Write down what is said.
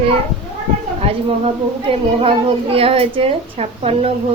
আজ মহাপ্রভুকে মহাভোগ দেওয়া হয়েছে, 56 ভোগ।